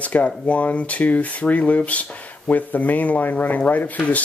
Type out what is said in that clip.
It's got 1, 2, 3 loops with the main line running right up through the